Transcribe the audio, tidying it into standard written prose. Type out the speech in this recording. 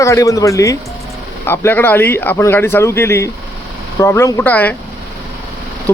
गाडी बंद पडली, आपल्याकडे आली, आपण गाडी चालू केली. प्रॉब्लेम कुठं आहे?